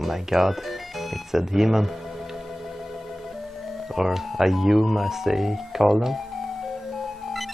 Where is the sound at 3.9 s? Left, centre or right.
Centre.